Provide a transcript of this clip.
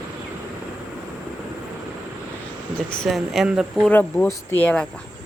দেখছেন, এন্দা পুরো বস্তি এলাকা।